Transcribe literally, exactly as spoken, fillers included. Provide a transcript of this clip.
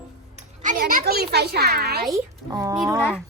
อันนี้ก็มีไฟฉาย อ๋อ นี่ดูนะ